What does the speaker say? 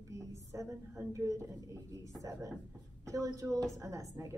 Be 787 kilojoules, and that's negative.